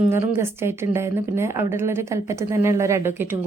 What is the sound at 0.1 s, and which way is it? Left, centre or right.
A woman's voice, centre.